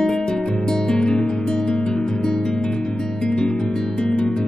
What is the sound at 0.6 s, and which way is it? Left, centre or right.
Music, centre.